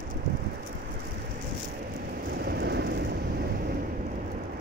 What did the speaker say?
(no speech)